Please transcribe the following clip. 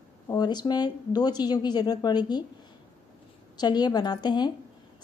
और इसमें दो चीज़ों की ज़रूरत पड़ेगी। चलिए बनाते हैं।